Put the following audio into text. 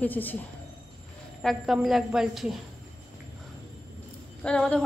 কেচেছি, এক গামলা এক বালতি, কারণ আমাদের।